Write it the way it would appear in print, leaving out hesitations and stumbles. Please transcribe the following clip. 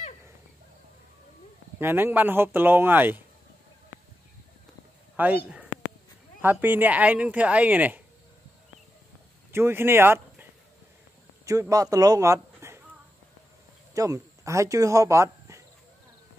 ថ្ងៃហ្នឹងបានហូបដលងហើយហើយពីរអ្នកឯងនឹងធ្វើអីថ្ងៃនេះជួយគ្នាអត់ជួយបកដលងអត់ចុំហើយជួយហូបអត់?